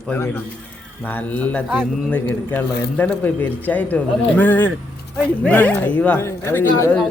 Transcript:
നല്ല തിന്ന് കെടുക്കാനുള്ളത്. എന്താണ് ഇപ്പൊ പെരിച്ചായിട്ട് തോന്നുന്നത്? അയ്യവാ.